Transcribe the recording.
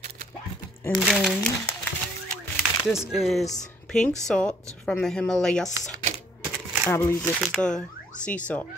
And then this is pink salt from the Himalayas. I believe this is the sea salt.